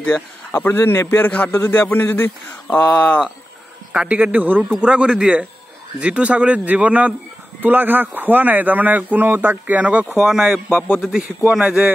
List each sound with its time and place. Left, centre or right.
0.5 s speech: left
3.9 s speech: centre
4.6 s a man's voice: centre